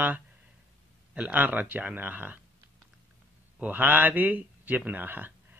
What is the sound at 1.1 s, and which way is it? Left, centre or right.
Speech, right.